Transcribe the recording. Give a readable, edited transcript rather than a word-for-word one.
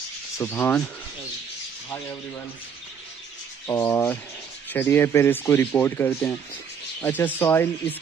सुभान। Hi everyone. और चलिए फिर इसको रिपोर्ट करते हैं। अच्छा, सॉइल।